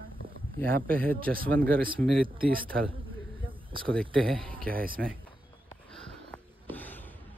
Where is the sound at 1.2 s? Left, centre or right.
Right.